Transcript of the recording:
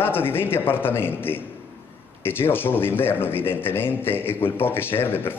Di 20 appartamenti e gira solo d'inverno evidentemente, e quel po' che serve per